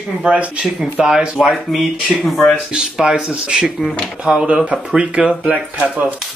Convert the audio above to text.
Chicken breast, chicken thighs, white meat, chicken breast, spices, chicken powder, paprika, black pepper.